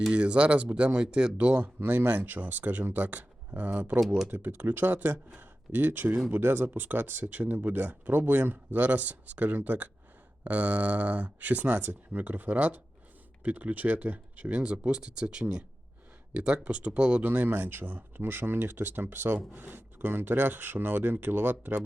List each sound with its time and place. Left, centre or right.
0.1 s speech: right
1.8 s speech: right
4.0 s speech: centre
4.3 s speech: right
5.4 s speech: right
17.2 s speech: right